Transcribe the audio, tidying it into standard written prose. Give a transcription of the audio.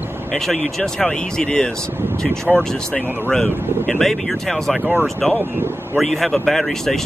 And show you just how easy it is to charge this thing on the road. And maybe your town's like ours, Dalton, where you have a battery station.